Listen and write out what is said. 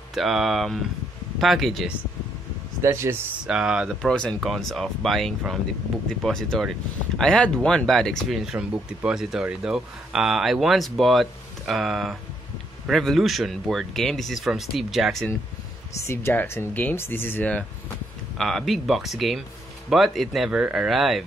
Packages. So that's just the pros and cons of buying from the Book Depository. I had one bad experience from Book Depository though. I once bought Revolution board game. This is from Steve Jackson Games. This is a big box game, but it never arrived.